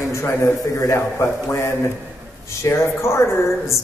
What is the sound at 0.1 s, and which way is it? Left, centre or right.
A woman's voice, left.